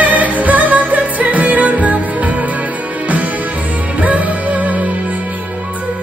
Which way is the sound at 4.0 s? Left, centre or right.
Right.